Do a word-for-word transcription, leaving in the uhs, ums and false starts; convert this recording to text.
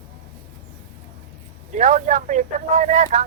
เดี๋ยวย้ำอีกจักหน้อยแน่ข้าง